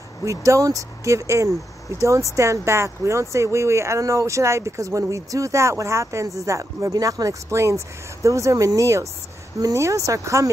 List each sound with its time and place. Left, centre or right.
0.2 s speech: right
6.9 s speech: right